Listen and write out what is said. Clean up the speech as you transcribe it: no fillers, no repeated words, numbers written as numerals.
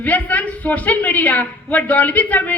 व्यसन, social media व डॉल्बीचा वेळ.